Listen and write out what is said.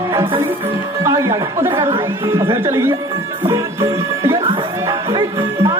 چلی گئی، آ گئی، آ گئی، ادھر کر، ادھر۔ فیر چلی گئی یار۔